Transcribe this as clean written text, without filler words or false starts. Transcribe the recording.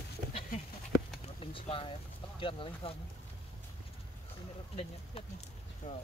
រត់ដេញស្វាយអត់ជឿននេះសោះ។ រត់ដេញអត់ជឿន។